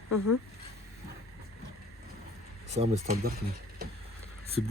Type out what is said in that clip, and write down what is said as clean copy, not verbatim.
Самый стандартный.